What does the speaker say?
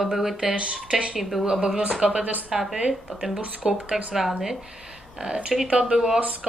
Były też, wcześniej były obowiązkowe dostawy, potem był skup tak zwany, czyli to było.